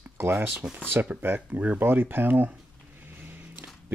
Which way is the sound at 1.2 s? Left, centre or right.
Right.